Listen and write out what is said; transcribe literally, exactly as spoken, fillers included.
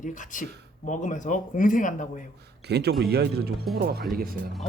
같이 먹으면서 공생한다고 해요. 개인적으로 이 아이들은 좀 호불호가 갈리겠어요.